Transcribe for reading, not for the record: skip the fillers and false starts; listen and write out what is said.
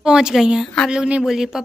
पहुंच गई हैं। आप लोग नहीं बोलिए।